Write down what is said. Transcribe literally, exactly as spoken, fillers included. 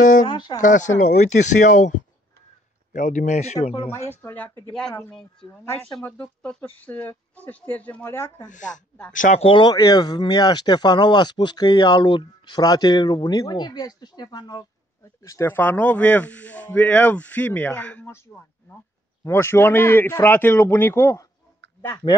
Așa, ca să luau. Uite să iau, iau dimensiuni. Acolo mai este o leacă de Ia praf. Dimensiunea. Hai să mă duc totuși să, să ștergem o leacă. Da, da. Și acolo Evmia Ștefanov a spus că e al lui fratele lui bunicul? Unde vezi tu Ștefanov? Ștefanov e Evfimia. Moș Ion, nu? Moș Ion e Da, da. fratele lui bunicul? Da.